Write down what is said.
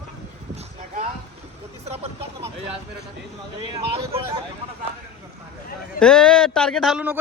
ए, target हलू नको.